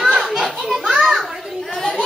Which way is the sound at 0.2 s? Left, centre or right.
Centre.